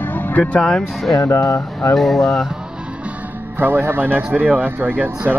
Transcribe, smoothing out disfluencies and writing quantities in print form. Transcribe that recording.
Good times, and I will probably have my next video after I get set